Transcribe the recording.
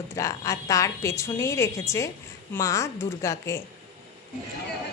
আর তার পেছনেই রেখেছে মা দুর্গাকে।